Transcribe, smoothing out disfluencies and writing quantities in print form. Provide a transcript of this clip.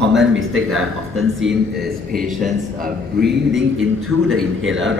Common mistake that I've often seen is patients breathing into the inhaler.